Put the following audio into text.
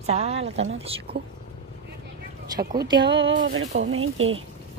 Giá là tao nó thì cú. Chả cú tiêu với nó có mấy gì.